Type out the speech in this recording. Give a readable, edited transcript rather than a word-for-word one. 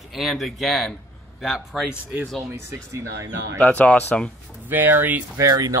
And again, that price is only $69.9. That's awesome. Very, very